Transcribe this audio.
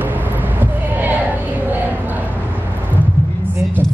Tuweze.